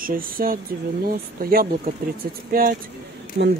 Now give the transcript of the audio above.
60, 90, яблоко 35,